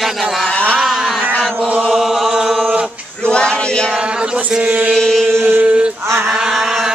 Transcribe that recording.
Luaria.